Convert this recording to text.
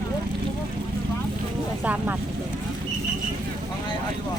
สามมัด